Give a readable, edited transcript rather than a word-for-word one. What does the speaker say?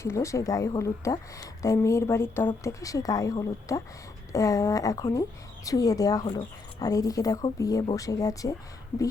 ছিল সেই গায়ে হলুদটা, তাই মেয়ের বাড়ির তরফ থেকে সেই গায়ে হলুদটা এখনই ছুঁয়ে দেওয়া হলো। আর এদিকে দেখো বিয়ে বসে গেছে।